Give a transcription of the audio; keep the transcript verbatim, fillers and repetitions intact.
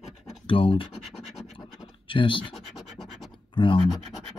Gold, chest, crown.